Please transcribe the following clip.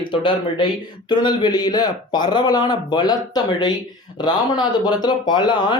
தொடர் மழை, திருநெல்வேலியில பரவலான பலத்த மழை, ராமநாதபுரத்துல பல